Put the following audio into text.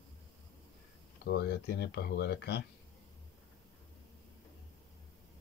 Todavía tiene para jugar acá.